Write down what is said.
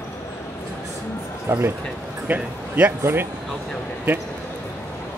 Lovely. Okay. Okay. Yeah, got it. Okay. Okay.